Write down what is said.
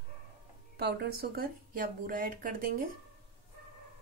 Powder sugar या बूरा add कर देंगे।